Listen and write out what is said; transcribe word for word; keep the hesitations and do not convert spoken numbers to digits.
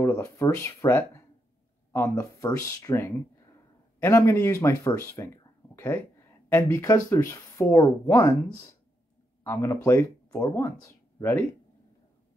Go to the first fret on the first string, and I'm gonna use my first finger, okay? And because there's four ones, I'm gonna play four ones. Ready?